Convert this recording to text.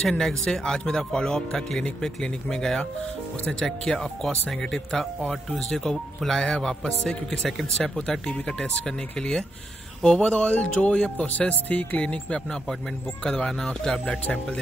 Next day आज मेरा follow up था क्लिनिक पे, क्लिनिक में गया, उसने चेक किया, of course negative था और ट्यूसडे को बुलाया है वापस से क्योंकि सेकंड स्टेप होता है टीबी का टेस्ट करने के लिए। ओवरऑल जो ये प्रोसेस थी क्लिनिक में अपना अपॉइंटमेंट बुक करवाना, उसके बाद ब्लड सैंपल।